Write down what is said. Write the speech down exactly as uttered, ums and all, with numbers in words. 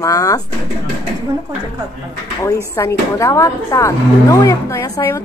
ます。美味しさにこだわった無農薬の野菜を。